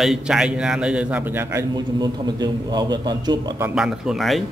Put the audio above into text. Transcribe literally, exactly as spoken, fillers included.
ចែកណានៃដោយសារបញ្ញាក្អែកមួយចំនួនធំយើងរកវាអត់ទាន់ជួបអត់ទាន់បានតែខ្លួនឯង។